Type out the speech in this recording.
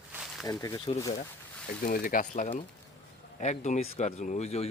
এখান থেকে শুরু করা একদম ওই যে গাছ লাগানো, একদম স্কোয়ার জমি। ওই যে।